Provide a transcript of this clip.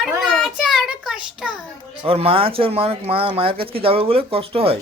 ওর মা আছে, ওর মা মায়ের কাছে যাবে বলে কষ্ট হয়।